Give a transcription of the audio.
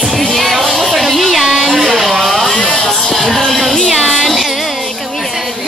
Kami yan. Kami yan. Eh, kami yan.